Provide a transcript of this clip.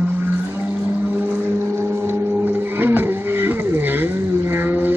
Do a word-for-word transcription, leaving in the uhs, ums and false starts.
(no speech)